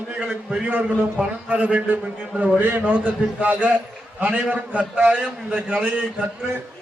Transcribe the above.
குழந்தைகளும் பெரியோர்களும் பலன் பெற வேண்டும் என்கின்ற ஒரே நோக்கத்திற்காக அனைவரும் கட்டாயம் இந்த கலையை கற்று.